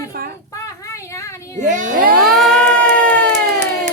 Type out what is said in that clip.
ป้าให้นะอันนี้ เย้